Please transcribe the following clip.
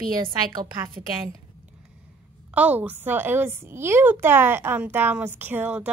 be a psychopath again. Oh, so it was you that almost killed.